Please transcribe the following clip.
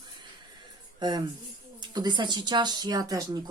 По 10 чаш я теж ніколи.